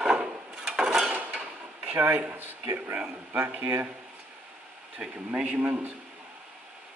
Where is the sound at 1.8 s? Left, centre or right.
Right.